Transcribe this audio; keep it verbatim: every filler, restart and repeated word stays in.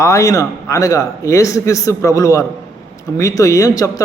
ఆయన అనగా యేసుక్రీస్తు ప్రభులు వారు మీతో ఏం చెప్తాడు?